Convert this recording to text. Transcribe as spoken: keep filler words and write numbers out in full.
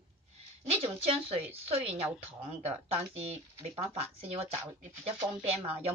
呢種漿水雖然有糖的，但是沒辦法，是因為找比較方便嘛，又。